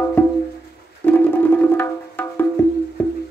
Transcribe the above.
(no speech)